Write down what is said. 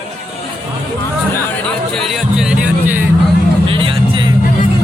Ready হচ্ছে, ready হচ্ছে, ready হচ্ছে, রেডি হচ্ছে।